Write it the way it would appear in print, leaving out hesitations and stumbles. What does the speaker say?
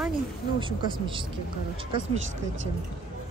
Ну, в общем, космические, короче, космическая тема.